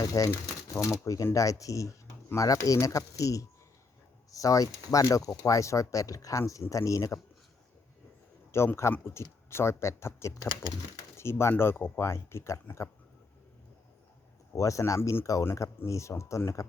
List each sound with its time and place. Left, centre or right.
0.0 s speech: left
8.5 s speech: left
14.5 s speech: left